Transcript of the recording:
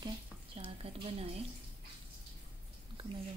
ठीक है, 4 कट बनाए। इनको मैं।